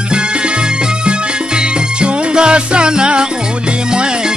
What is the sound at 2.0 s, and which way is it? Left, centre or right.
Music, right.